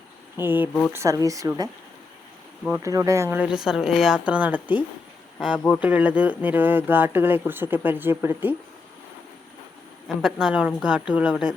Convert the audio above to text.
ഈ ബോട്ട് സർവീസിലൂടെ. ബോട്ടിലൂടെ ഞങ്ങളൊരു യാത്ര നടത്തി. ബോട്ടിലുള്ളത് ഘാട്ടുകളെക്കുറിച്ചൊക്കെ പരിചയപ്പെടുത്തി. 84ഓളം ഘാട്ടുകൾ അവിടെ.